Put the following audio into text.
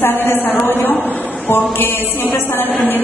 Y Desarrollo, porque siempre están al pendiente.